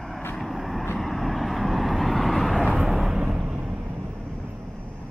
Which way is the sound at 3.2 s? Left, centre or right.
Centre.